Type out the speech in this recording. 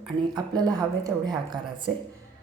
आणि आपल्याला हवे तेवढ्या आकाराचे.